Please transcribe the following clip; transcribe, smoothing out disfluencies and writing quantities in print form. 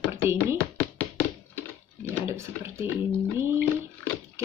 Seperti ini. Diaduk seperti ini.